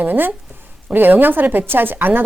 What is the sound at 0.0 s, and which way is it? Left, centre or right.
A woman's voice, right.